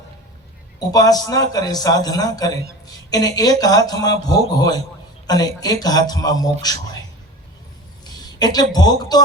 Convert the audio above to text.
ઉપાસના કરે, સાધના કરે, એને એક હાથમાં ભોગ હોય અને એક હાથમાં મોક્ષ હોય. એટલે ભોગ તો